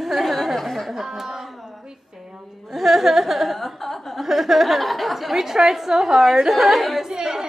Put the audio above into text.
We failed. We tried so hard.